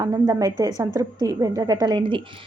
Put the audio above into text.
ఆనందమైతే సంతృప్తి వెంటగట్టలేనిది.